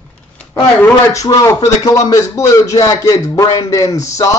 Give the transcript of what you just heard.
All right, retro for the Columbus Blue Jackets, Brandon Saad.